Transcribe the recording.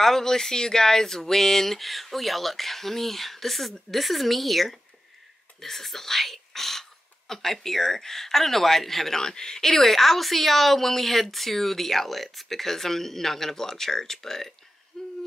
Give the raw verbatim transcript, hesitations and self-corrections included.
Probably see you guys when, oh y'all look, let me, this is, this is me here. This is the light oh, on my mirror. I don't know why I didn't have it on. Anyway, I will see y'all when we head to the outlets because I'm not gonna vlog church, but.